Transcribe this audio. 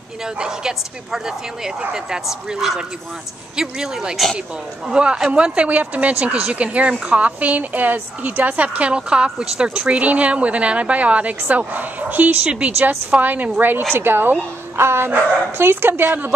You know, that he gets to be part of the family. I think that that's really what he wants. He really likes people a lot. Well, and one thing we have to mention, because you can hear him coughing, is he does have kennel cough, which they're treating him with an antibiotic, so he should be just fine and ready to go. Please come down to the